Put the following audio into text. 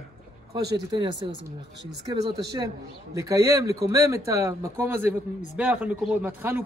כל אשר תיתן יעשה רצון לך. שנזכה בעזרת השם לקיים, לקומם את המקום הזה, לבנות מזבח על מקומו, מעט חנוכה.